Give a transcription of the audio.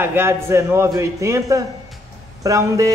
H1980 para um